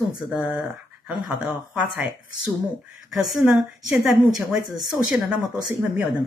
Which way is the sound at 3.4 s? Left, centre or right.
Centre.